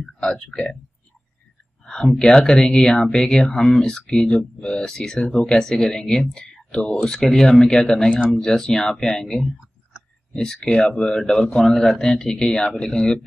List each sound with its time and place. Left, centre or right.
0.2 s speech: centre
1.9 s speech: centre